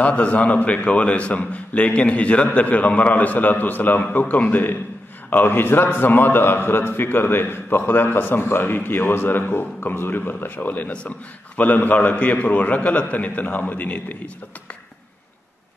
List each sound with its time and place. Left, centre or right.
0.0 s a man's voice: left